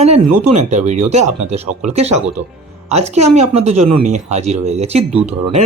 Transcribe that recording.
নতুন একটা ভিডিওতে আপনাদের সকলকে স্বাগত। আজকে আমি আপনাদের জন্য নিয়ে হাজির হয়ে গেছি দু ধরনের।